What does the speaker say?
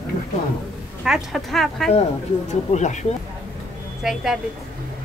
عاد تحطها après. آه، ترجع شوية. Ça y est, طابت.